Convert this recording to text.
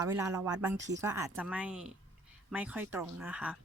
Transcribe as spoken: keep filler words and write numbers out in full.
เวลาเราวัดบางทีก็อาจจะไม่ ไม่ค่อยตรงนะคะ